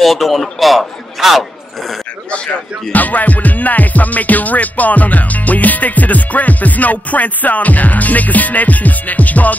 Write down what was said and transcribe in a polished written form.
Aldo on the bar. Holla. I write with a knife, I make it rip on them. When you stick to the script, there's no prints on them. Niggas snitching, bug.